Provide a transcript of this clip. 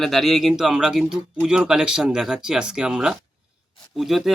দাঁড়িয়ে কিন্তু আমরা কিন্তু পুজোর কালেকশন দেখাচ্ছি আজকে আমরা পুজোতে।